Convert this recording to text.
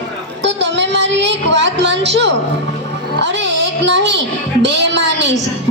તો તમે મારી એક વાત માનશો? અરે, એક નહીં, બે માનીશ.